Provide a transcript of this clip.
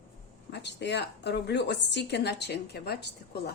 Бачите, я роблю ось стільки начинки, бачите, кулак.